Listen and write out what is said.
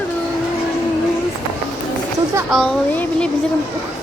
Çok da ağlayabilebilirim.